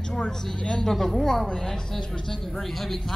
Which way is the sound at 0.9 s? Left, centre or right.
Centre.